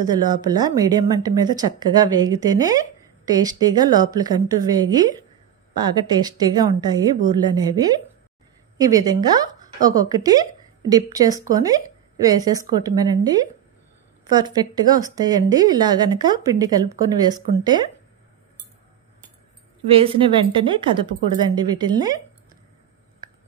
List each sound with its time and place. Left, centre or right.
0.0 s speech: centre
19.9 s speech: centre